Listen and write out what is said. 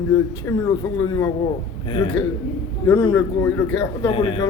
이제 최민호 성도님하고 이렇게 연을 맺고 이렇게 하다 보니까.